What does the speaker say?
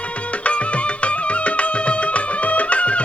(no speech)